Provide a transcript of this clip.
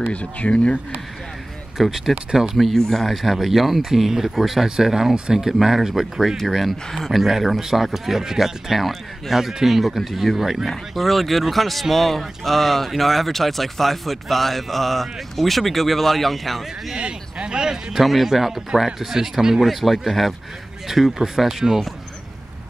He's a junior. Coach Stitz tells me you guys have a young team, but of course I said I don't think it matters what grade you're in when you're out here on the soccer field if you got the talent. Yeah. How's the team looking to you right now? We're really good. We're kind of small. You know, our average height's like 5'5". We should be good. We have a lot of young talent. Tell me about the practices. Tell me what it's like to have two professional